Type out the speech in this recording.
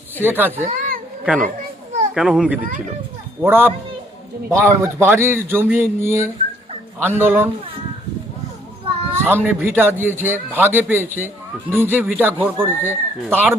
শেখ আছে। কেন কেন হুমকি দিচ্ছিল? ওরা বাড়ির জমি নিয়ে আন্দোলন, সামনে ভিটা দিয়েছে, ভাগে পেয়েছে, নিজে ভিটা ঘর করেছে, তার।